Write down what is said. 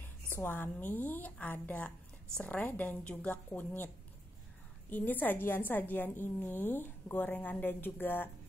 Suami ada serai dan juga kunyit. Ini sajian-sajian ini, gorengan dan juga